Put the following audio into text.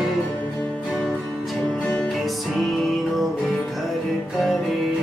जिनके सीनों में घर करे।